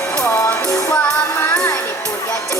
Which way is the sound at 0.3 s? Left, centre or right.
Left.